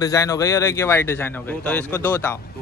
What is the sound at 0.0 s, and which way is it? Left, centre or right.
Speech, centre.